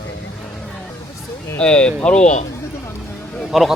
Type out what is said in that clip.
네, 바로.